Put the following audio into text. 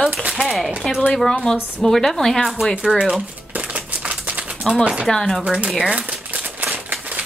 Okay, can't believe we're almost, well, we're definitely halfway through. Almost done over here.